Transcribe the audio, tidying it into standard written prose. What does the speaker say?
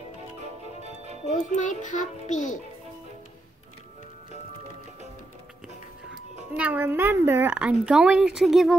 Where's my puppy? Now remember, I'm going to give